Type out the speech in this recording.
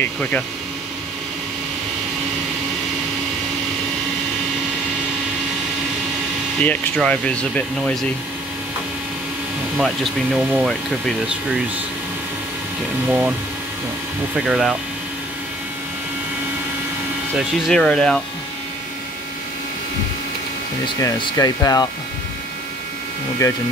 It quicker. The xDrive is a bit noisy. It might just be normal, it could be the screws getting worn. We'll figure it out. So she's zeroed out. I'm just going to escape out. We'll go to